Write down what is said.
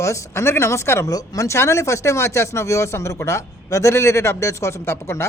అందరికీ నమస్కారములు. మన ఛానల్ని first time watch చేస్తున్న వ్యూవర్స్ అందరూ కూడా weather related updates కోసం తప్పకుండా.